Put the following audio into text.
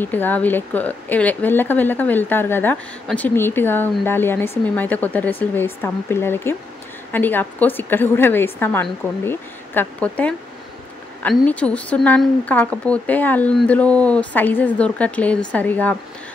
నీట్గా వీళ్ళు ఎక్కువ వెళ్ళక వెళ్ళక వెళ్తారు కదా, మంచి నీట్గా ఉండాలి అనేసి మేమైతే కొత్త డ్రెస్సులు వేస్తాము పిల్లలకి. అండ్ ఇక అఫ్కోర్స్ ఇక్కడ కూడా వేస్తాం అనుకోండి. కాకపోతే అన్నీ చూస్తున్నాను, కాకపోతే అందులో సైజెస్ దొరకట్లేదు సరిగా.